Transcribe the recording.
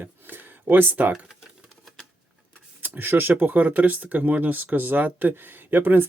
Ось так. Що ще по характеристиках можна сказати? Я, в принципі,